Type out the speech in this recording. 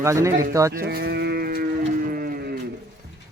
কাজ নেই, দেখতে পাচ্ছ।